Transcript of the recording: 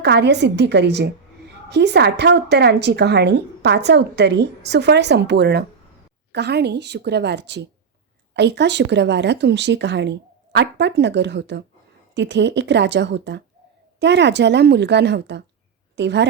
कार्यसिद्धी करीजे. ही 60 उत्तरांची कहाणी पाचा उत्तरी सुफळ संपूर्ण. कहाणी शुक्रवारची. ऐका शुक्रवारा तुमची कहाणी. आटपाट नगर होतं. तिथे एक राजा होता. त्या राजाला मुलगा नव्हता. तेव्हा.